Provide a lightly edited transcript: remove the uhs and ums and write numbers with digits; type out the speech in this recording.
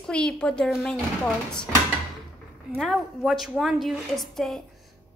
You put the remaining parts. Now what you want to do is